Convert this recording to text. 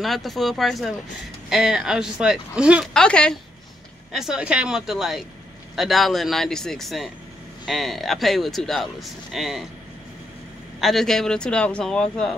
Not the full price of it. And I was just like, okay. And so it came up to like $1.96. And I paid with $2. And I just gave her the $2 and walked off.